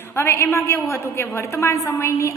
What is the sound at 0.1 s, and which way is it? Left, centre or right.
A woman's voice, left.